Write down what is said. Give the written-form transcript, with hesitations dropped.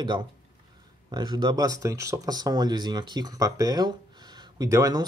Legal. Vai ajudar bastante. Só passar um óleozinho aqui com papel. O ideal é não